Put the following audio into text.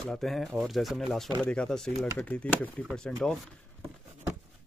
लाते हैं। और जैसे हमने लास्ट वाला देखा था, सेल लग रखी थी 50% ऑफ।